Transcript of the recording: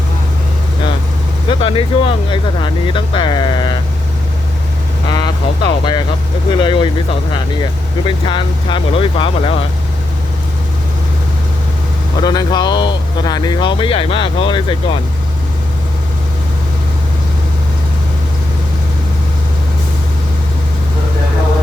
ก็ตอนนี้ช่วงไอสถานีตั้งแต่ เขาเต่าไปอะครับ ก็คือเลยหัวหินไปสองสถานีอะคือเป็นชานหมดรถไฟฟ้าหมดแล้วฮะ เพราะตรงนั้นเขาสถานีเขาไม่ใหญ่มากเขาเลยเสร็จก่อน